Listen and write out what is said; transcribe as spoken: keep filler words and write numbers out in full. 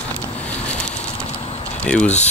It was.